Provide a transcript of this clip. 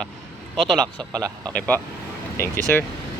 Autolock pala. Okay po. Thank you, sir.